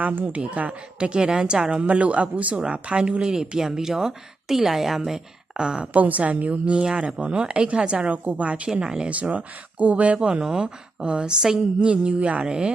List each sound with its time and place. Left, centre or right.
0.0 s speech: right
0.3 s a woman's voice: right
1.9 s speech: right
5.9 s a woman's voice: right
9.0 s speech: right
10.2 s a woman's voice: right